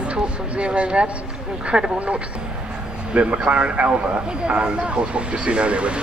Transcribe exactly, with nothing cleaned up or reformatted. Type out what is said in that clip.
Torque from zero revs, incredible naught. The McLaren Elva, and of course what we've just seen earlier with.